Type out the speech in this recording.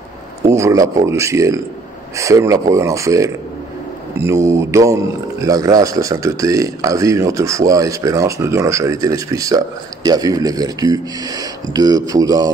Ouvre la porte du ciel, ferme la porte de l'enfer, nous donne la grâce, la sainteté, avive notre foi et espérance, nous donne la charité, l'Esprit Saint, et avive les vertus de prudence.